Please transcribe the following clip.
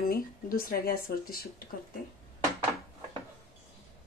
मी दुसऱ्या गॅसवरती शिफ्ट करते.